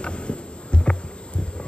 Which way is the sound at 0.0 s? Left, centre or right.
Left.